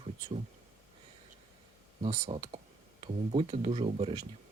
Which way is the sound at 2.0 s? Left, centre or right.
Right.